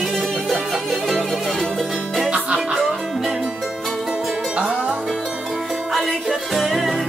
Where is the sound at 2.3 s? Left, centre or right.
Centre.